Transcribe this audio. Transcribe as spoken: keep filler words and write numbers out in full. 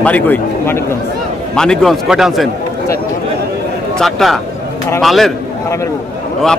বাড়ি কই? মানিকগঞ্জ। মানিকগঞ্জ। কয়টা আনছেন? চারটা। পালের? ও।